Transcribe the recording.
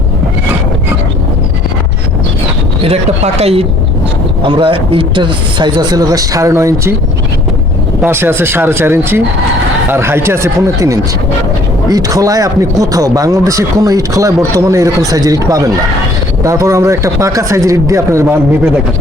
এটা একটা পাকা ইট। আমরা ইটটার সাইজ আছে লোক 9.5 ইঞ্চি, পাশে আছে 4.5 ইঞ্চি, আর হাইটে আছে 2.75 ইঞ্চি। ইট খোলায় আপনি কোথাও বাংলাদেশে কোনো ইট খোলায় বর্তমানে এরকম সাইজের ইট পাবেন না। তারপর আমরা একটা পাকা সাইজের ইট দিয়ে আপনাদের মেপে দেখাচ্ছি।